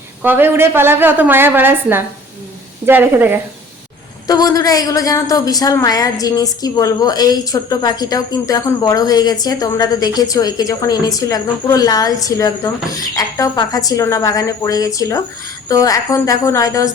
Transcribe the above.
কবে উড়ে পালাবে অত মায়া বাড়াস না, যা রেখে দেখা। তো বন্ধুরা, এগুলো জানো তো বিশাল মায়ার জিনিস, কি বলবো। এই ছোট্ট পাখিটাও কিন্তু এখন বড় হয়ে গেছে। তোমরা তো দেখেছো, একে যখন এনেছিল একদম পুরো লাল ছিল, একদম একটাও পাখা ছিল না, বাগানে পড়ে গেছিল। তো এখন দেখো 9-10।